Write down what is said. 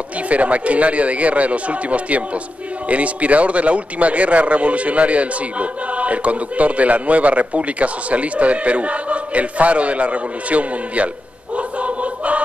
Mortífera maquinaria de guerra de los últimos tiempos, el inspirador de la última guerra revolucionaria del siglo, el conductor de la nueva República Socialista del Perú, el faro de la Revolución Mundial.